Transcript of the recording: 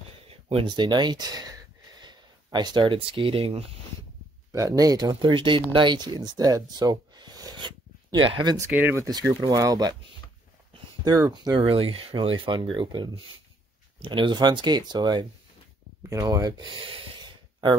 Wednesday night. I started skating at night on Thursday night instead. So yeah, haven't skated with this group in a while, but they're a really, really fun group, and it was a fun skate. So I